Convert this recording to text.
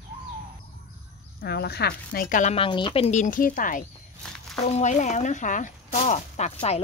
เอาละค่ะ ในกะละมังนี้เป็นดินที่ต่าย ปรุงไว้แล้วนะคะ ก็ตักใส่